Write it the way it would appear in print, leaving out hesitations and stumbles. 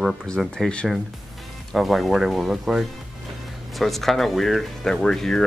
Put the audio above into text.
Representation of like what it will look like. So it's kind of weird that we're here.